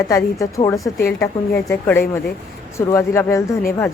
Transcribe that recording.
आधी इथं थोडंसं तेल टाकून घ्यायचं आहे कढईमध्ये. सुरुवातीला आपल्याला धने भाजून.